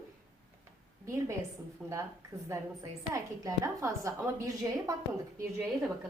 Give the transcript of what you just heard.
1B sınıfında kızların sayısı erkeklerden fazla ama 1C'ye bakmadık. 1C'ye de bakalım.